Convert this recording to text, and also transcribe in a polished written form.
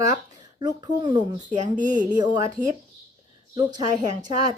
รับ ลูกทุ่งหนุ่มเสียงดีลีโออาทิตย์ ลูกชายแห่งชาติ